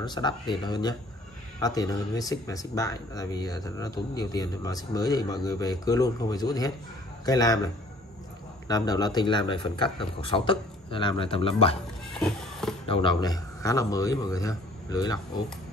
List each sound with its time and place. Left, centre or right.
0.0 s speech: centre
12.2 s a sound: centre
12.8 s speech: centre